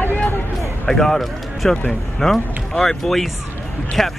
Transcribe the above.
I got him. What y'all think? No? All right, boys. We captured.